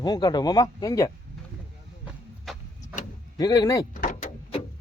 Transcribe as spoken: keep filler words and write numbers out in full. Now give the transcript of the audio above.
હું કાઢો મામા, કેમ ગયા? નીકળી કે નહીં?